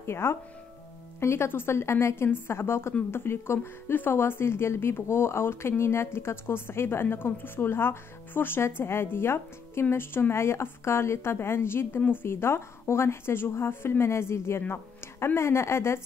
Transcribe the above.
رائعة اللي كتوصل للاماكن الصعبة وكتنظف لكم الفواصل ديال ال biberon أو القنينات اللي كتكون صعيبة انكم توصلوا لها بفرشاه عادية. كما شفتوا معايا أفكار اللي طبعا جد مفيدة وغنحتاجوها في المنازل ديالنا. اما هنا اداه.